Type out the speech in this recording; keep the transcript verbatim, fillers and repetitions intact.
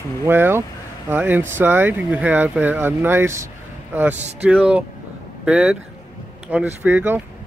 Well, uh, inside you have a, a nice uh, steel bed on this vehicle.